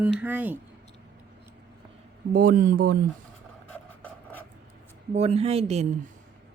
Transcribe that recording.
ให้ บนให้เด่น